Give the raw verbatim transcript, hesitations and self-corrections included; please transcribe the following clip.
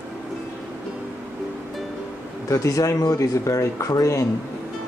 The design mood is very clean.